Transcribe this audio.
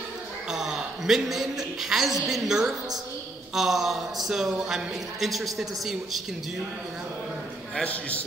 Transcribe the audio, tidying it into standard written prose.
Min Min has been nerfed, so I'm interested to see what she can do. You know. Ash used